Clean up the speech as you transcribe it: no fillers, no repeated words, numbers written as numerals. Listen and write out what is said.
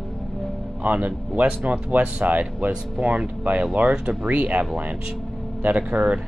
On the west-northwest side was formed by a large debris avalanche that occurred